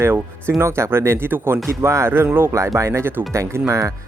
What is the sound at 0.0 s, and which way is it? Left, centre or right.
Speech, right.